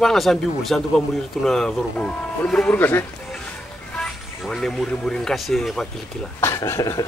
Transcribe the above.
Ga sa biu vuli, sa dau vakamuri ira tu na cauravou. Gone murimuri qase? Gone murimuri qase vakilakila.